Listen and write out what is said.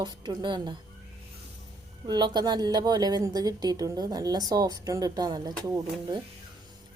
Soft ഉണ്ട് കണ്ട, ഉള്ളൊക്കെ നല്ല പോലെ വെന്ത് കിട്ടിയിട്ടുണ്ട്. നല്ല സോഫ്റ്റ് ഉണ്ട് കേട്ടോ, നല്ല ചൂടുണ്ട്.